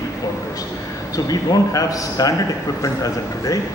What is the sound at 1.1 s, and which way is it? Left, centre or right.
A man's voice, left.